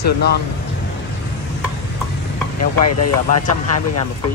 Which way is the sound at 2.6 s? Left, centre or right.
Left.